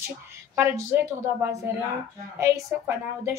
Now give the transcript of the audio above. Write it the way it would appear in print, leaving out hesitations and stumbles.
Para 18 da base. É isso, o canal. Deixa.